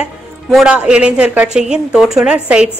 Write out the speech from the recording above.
மூடா இளைஞர் கட்சியின் தோற்றுநர் சைட்.